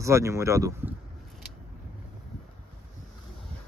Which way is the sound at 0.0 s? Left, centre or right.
Centre.